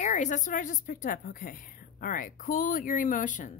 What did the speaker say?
Aries, that's what I just picked up. Okay. All right. Cool your emotions.